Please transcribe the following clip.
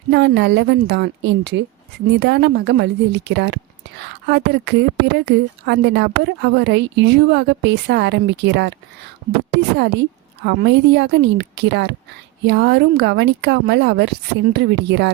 நான் நல்லவன்தான் என்று நிதானமாக பதிலளிக்கிறார். அதற்கு பிறகு அந்த நபர் அவரை இழிவாக பேச ஆரம்பிக்கிறார். புத்திசாலி அமைதியாக நிற்கிறார். யாரும் கவனிக்காமல் அவர் சென்று விடுகிறார்.